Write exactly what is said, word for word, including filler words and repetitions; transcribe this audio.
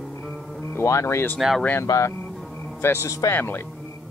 The winery is now ran by Fess's family.